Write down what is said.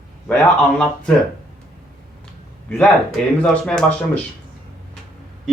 Veya anlattı. Güzel. Elimiz alışmaya başlamış.